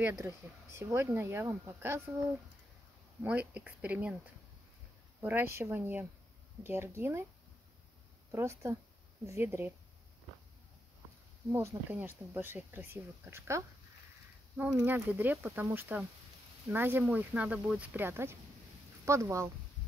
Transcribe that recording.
Привет, друзья! Сегодня я вам показываю мой эксперимент. Выращивание георгины просто в ведре. Можно, конечно, в больших красивых горшках, но у меня в ведре, потому что на зиму их надо будет спрятать в подвал.